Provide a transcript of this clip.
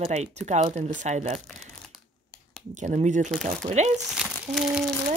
That I took out and decided that you can immediately tell who it is. And